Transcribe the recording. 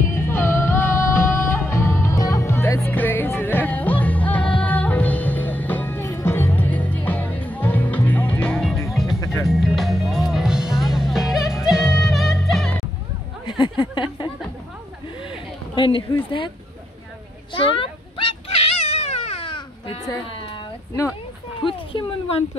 That's crazy, huh? And who's that? Show. It's a no. Put him in one place.